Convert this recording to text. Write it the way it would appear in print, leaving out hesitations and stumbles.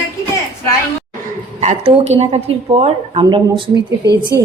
এত কেনাকাটির পর আমরা মৌসুমিতে পেয়েছি।